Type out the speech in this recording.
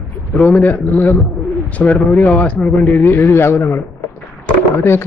റോമിലെ നമ്മുടെ സഭയുടെ മൗലിക അവകാശങ്ങൾക്ക് വേണ്ടി എഴുതിയ 7 വ്യാകുലങ്ങൾ, അവരെയൊക്കെ.